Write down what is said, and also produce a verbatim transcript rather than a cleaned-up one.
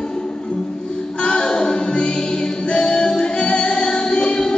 I don't mean them anymore.